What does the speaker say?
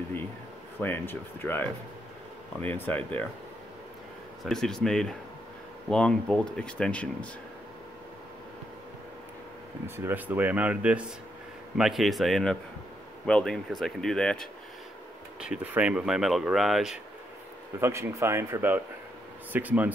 The flange of the drive on the inside there. So I basically just made long bolt extensions. You can see the rest of the way I mounted this. In my case, I ended up welding, because I can do that, to the frame of my metal garage. It's been functioning fine for about 6 months.